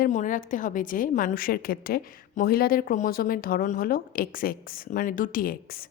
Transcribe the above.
মনে রাখতে হবে যে মানুষের ক্ষেত্রে মহিলাদের ক্রোমোজোমের ধরন হলো XX, মানে দুটি এক্স।